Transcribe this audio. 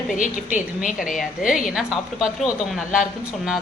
பெரிய கிஃப்ட் எதுவுமே கிடையாது. ஏன்னா சாப்பிட்டு பார்த்துட்டு ஒருத்தவங்க நல்லா இருக்குன்னு சொன்னால்.